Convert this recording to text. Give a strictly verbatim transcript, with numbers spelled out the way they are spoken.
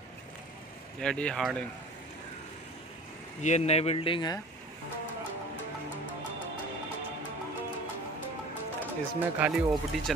Lady Hardinge. ये नई building है, इसमें खाली O P D चल।